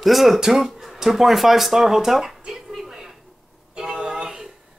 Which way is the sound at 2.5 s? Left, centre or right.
Centre.